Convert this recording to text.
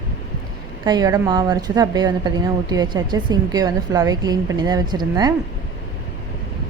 கையோட மாவு அரைச்சது அப்படியே வந்து பார்த்திங்கன்னா ஊற்றி வச்சாச்சு. சிங்கே வந்து ஃபுல்லாகவே க்ளீன் பண்ணி தான் வச்சுருந்தேன்.